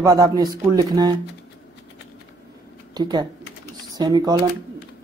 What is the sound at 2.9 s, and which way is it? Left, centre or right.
Speech, centre.